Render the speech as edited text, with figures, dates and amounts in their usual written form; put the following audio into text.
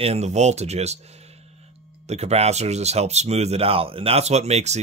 in the voltages. The capacitors just help smooth it out. And that's what makes